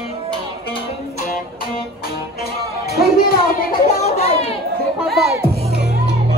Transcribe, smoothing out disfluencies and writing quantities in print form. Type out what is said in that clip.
Vem geral, vem com aquela vibe. Vem com a vibe.